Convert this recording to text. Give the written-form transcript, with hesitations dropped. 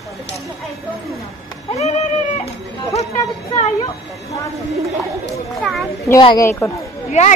अरे, अरे, अरे, अरे। छोटा बच्चा आयो। यो आ गया एक और। यो।